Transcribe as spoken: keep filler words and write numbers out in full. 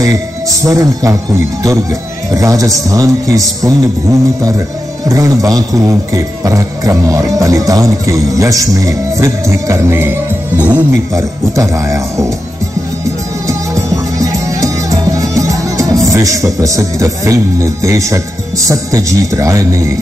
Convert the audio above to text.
स्वर्ण का कोई दुर्ग राजस्थान की इस पुण्य भूमि पर रणबांकुरों के पराक्रम और बलिदान के यश में वृद्धि करने भूमि पर उतर आया हो। विश्व प्रसिद्ध फिल्म निर्देशक सत्यजीत राय ने।